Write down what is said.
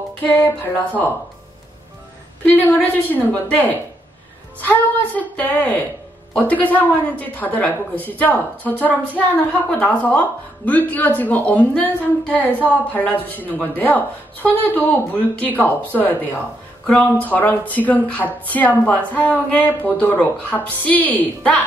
이렇게 발라서 필링을 해주시는 건데, 사용하실 때 어떻게 사용하는지 다들 알고 계시죠? 저처럼 세안을 하고 나서 물기가 지금 없는 상태에서 발라주시는 건데요. 손에도 물기가 없어야 돼요. 그럼 저랑 지금 같이 한번 사용해 보도록 합시다.